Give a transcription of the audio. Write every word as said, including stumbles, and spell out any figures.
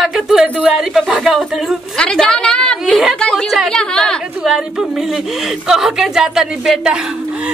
के तू ए दुआरी पे भगावत रहू। अरे जा ना, इहे कल जिउतिया कोचा के हाँ। के दुआरी पे मिली कह के जाता नहीं बेटा।